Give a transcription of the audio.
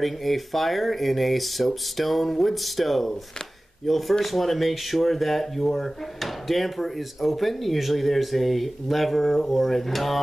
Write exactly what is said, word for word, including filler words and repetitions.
A fire in a soapstone wood stove. You'll first want to make sure that your damper is open. Usually there's a lever or a knob.